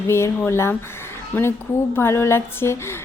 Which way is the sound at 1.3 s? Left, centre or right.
Left.